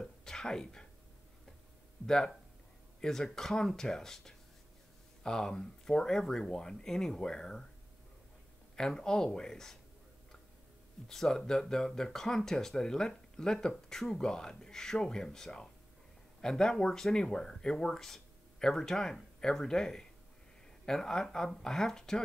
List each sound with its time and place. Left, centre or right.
0.0 s whispering: centre
2.0 s speech: centre
8.7 s speech: centre
11.1 s speech: centre